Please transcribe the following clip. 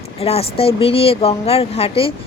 রাস্তায় বেরিয়ে গঙ্গার ঘাটে।